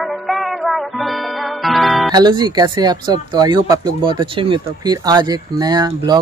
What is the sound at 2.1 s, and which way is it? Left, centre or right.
Speech, centre.